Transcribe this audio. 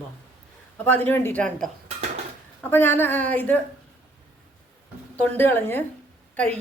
അപ്പോൾ അതിന് വേണ്ടിയിട്ടാണ് കേട്ടോ. അപ്പോൾ ഞാൻ ഇത് തൊണ്ട് കളഞ്ഞ് കഴുകി.